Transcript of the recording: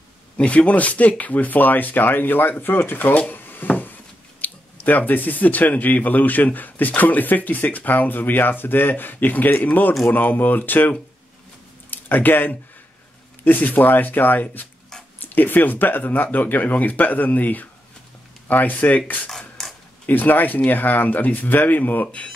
And if you want to stick with FlySky and you like the protocol, they have this. This is the Turnigy Evolution. This is currently £56 as we are today. You can get it in mode 1 or mode 2. Again, this is FlySky. It feels better than that, don't get me wrong. It's better than the i6. It's nice in your hand and it's very much